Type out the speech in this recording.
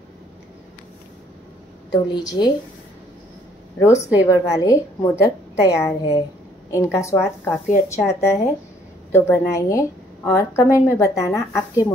तो लीजिए, रोज़ फ्लेवर वाले मोदक तैयार है। इनका स्वाद काफ़ी अच्छा आता है, तो बनाइए और कमेंट में बताना आपके।